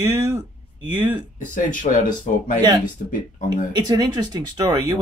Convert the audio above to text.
You Essentially, I just thought maybe just a bit on the... It's an interesting story. You